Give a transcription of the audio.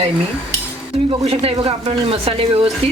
आहे मी. तुम्ही बघू शकता, हे बघा, आपण मसाले व्यवस्थित.